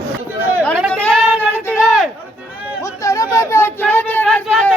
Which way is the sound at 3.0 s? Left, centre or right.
Centre.